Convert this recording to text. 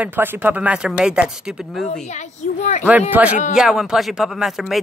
Plushy Puppet Master made that stupid movie. Oh, yeah, you weren't here. When Plushy Puppet Master made